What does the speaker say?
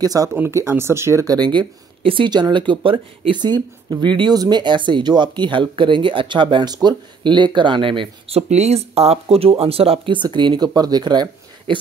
साथ उनके answer share करेंगे इसी चैनल के ऊपर, इसी वीडियोस में, ऐसे ही जो आपकी हेल्प करेंगे अच्छा बैंड स्कोर लेकर आने में। सो प्लीज़ आपको जो आंसर आपकी स्क्रीन के ऊपर दिख रहा है,